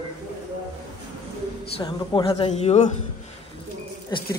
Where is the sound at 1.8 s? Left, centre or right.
Centre.